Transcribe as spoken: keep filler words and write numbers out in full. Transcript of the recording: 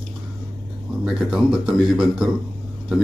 और मैं कहता हूँ, बदतमीजी बंद करो।